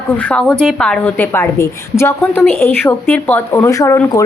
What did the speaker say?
খুব সহজেই পার হতে পারবে। যখন তুমি এই শক্তির পথ অনুসরণ করবে।